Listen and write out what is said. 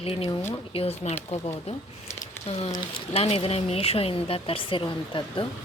ನೀವು ಯೂಸ್ ಮಾಡ್ಕೋಬೋದು. ನಾನು ಇದನ್ನು ಮೀಶೋಯಿಂದ ತರಿಸಿರುವಂಥದ್ದು.